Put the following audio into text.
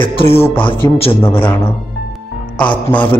എത്രയോ ഭാഗ്യം ചെന്നവരാണ്. ആത്മാവിന്.